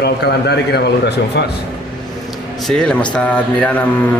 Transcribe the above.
El calendari, quina valoració en fas? Sí, l'hem estat mirant amb,